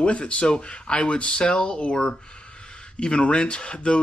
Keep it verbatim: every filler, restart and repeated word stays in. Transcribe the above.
With it. So I would sell or even rent those.